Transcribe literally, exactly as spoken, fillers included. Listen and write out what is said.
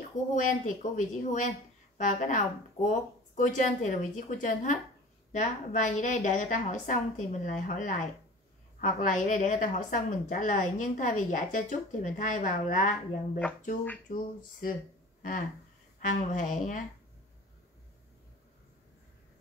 Của Huen thì của vị trí Huen, và cái nào của cô trên thì là vị trí của trên hết đó. Và vậy đây để người ta hỏi xong thì mình lại hỏi lại, hoặc là vậy đây để người ta hỏi xong mình trả lời, nhưng thay vì dạ cho chút thì mình thay vào là dạng bề chu chu sư à, hằng hệ nhá.